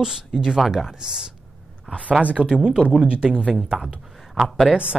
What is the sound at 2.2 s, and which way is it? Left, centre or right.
Speech, right.